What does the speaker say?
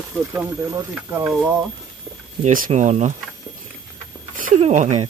Godhong telo dikelo. Yes ngono. Wong.